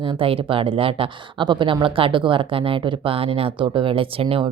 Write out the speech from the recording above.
തൈര് പാടില്ല കേട്ടോ. അപ്പോൾ പിന്നെ നമ്മൾ കടുക് വറക്കാനായിട്ടൊരു പാനിനകത്തോട്ട് വെളിച്ചെണ്ണ.